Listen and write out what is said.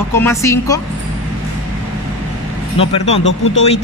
2,5, no, perdón, 2.25.